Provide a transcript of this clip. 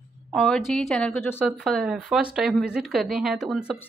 और जी चैनल को जो सब first time visit कर रहे हैं तो उन सब।